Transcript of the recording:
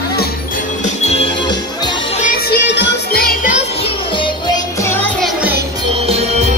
Let's hear those sleigh bells jingling, ring, ting, tingling too.